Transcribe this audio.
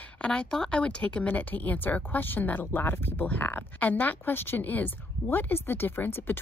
And I thought I would take a minute to answer a question that a lot of people have. And that question is, what is the difference between